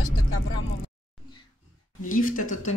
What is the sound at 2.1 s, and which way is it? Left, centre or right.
Speech, left.